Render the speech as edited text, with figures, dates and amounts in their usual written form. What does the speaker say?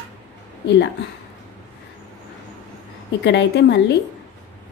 ఇలా ఇక్కడైతే మళ్ళీ.